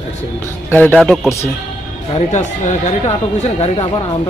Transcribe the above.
Accident. গাড়িটা আটক করছে? গাড়িটা আটক হয়েছে না, গাড়িটা আবার আমরা।